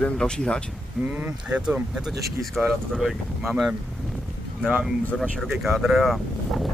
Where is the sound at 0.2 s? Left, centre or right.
Centre.